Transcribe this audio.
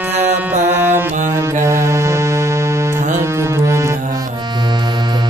ধা পা মা গা, থাকবো না।